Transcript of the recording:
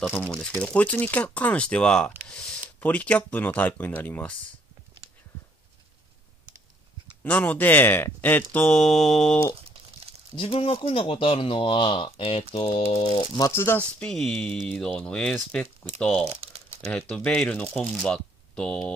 たと思うんですけど、こいつに関しては、ポリキャップのタイプになります。なので、自分が組んだことあるのは、マツダスピードの A スペックと、ベイルのコンバット。